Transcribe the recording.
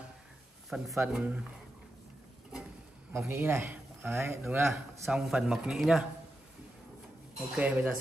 Phần mộc nhĩ này. Đấy, đúng không? Xong phần mộc nhĩ nhá. Ok, bây giờ.